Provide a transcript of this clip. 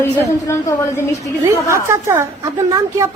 Relation ছিল না তো বলে যে মিষ্টি কিছু খাবা। আচ্ছা আচ্ছা, আপনার নাম কি?